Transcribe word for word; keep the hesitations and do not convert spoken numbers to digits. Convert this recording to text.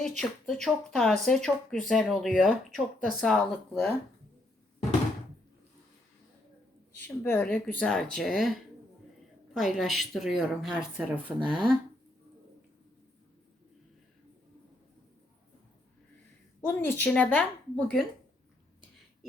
Çıktı. Çok taze, çok güzel oluyor. Çok da sağlıklı. Şimdi böyle güzelce paylaştırıyorum her tarafına. Bunun içine ben bugün